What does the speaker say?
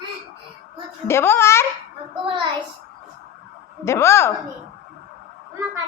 দেবো মার? দেবো।